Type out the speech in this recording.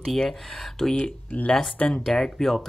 है, तो ये less than that भी।